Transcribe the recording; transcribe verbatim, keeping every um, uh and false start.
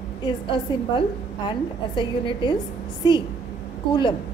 Is a symbol and S I unit is C, coulomb.